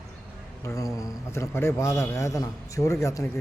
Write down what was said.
అతను పడే బాధ, వేదన, చివరికి అతనికి.